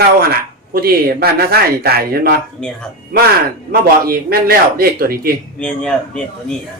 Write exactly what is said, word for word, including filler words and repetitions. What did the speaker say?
ก่าหั่นล่ะผู้ที่บ้านนาซ้ายนี่ตายนี่เห็นบ่ เมียนครับ มามาบอกอีกแม่นแล้วเลขตัวนี้ติ เมียนเนี่ยเมียนตัวนี้นะ